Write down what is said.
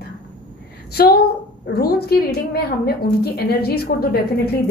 सो रून्स की रीडिंग में हमने उनकी एनर्जीज को तो डेफिनेटली।